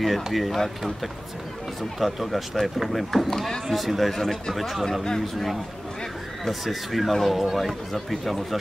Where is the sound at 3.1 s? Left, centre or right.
Centre.